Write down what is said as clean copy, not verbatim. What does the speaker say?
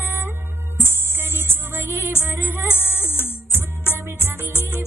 முக்கனி சுவையே வருக, முத்தமிழ் கவியே.